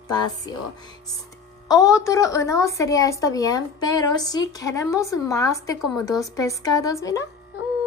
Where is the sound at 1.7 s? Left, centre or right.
Centre.